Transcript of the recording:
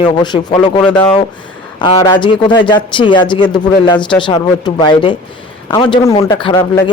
অবশ্যই ফলো করে দাও। আর আজকে কোথায় যাচ্ছি? আজকে দুপুরের লাঞ্চটা সারবো একটু বাইরে। আমার যখন মনটা খারাপ লাগে।